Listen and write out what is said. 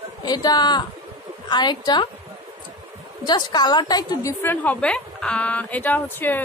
এটা আরেকটা, জাস্ট কালারটা একটু ডিফারেন্ট হবে। এটা হচ্ছে।